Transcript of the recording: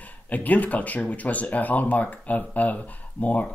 A guild culture, which was a hallmark of more